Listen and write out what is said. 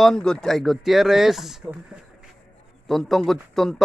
Ay Gutierrez. Tontong.